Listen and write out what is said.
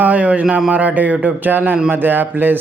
योजना मराठी यूट्यूब चॅनलमध्ये आपले.